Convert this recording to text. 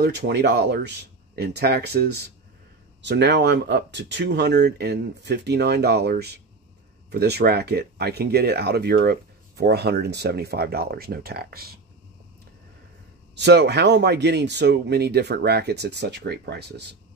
$20 in taxes. So now I'm up to $259 for this racket. I can get it out of Europe for $175, no tax. So how am I getting so many different rackets at such great prices?